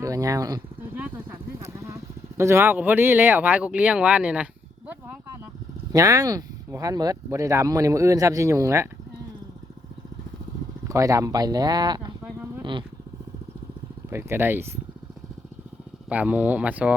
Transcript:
ตัวยาว ตัวยาวตัวสั้นคือกันนะคะ มันสุภาพก็พอดีแล้วพายกกเลี้ยงว่านนี่นะ เบิดบ่ห้องกันเนาะ ยังบ่ทันเบิดบ่ได้ดำมื้อนี้มื้ออื่นซ้ำสิยุ่งแล้ว คอยดำไปแล้ว ดำไปทำ เพิ่นก็ได้ปลาหมูมาซอ